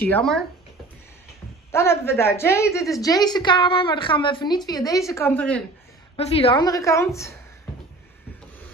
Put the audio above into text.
Jammer. Dan hebben we daar Jay. Dit is Jay's kamer, maar dan gaan we even niet via deze kant erin, maar via de andere kant.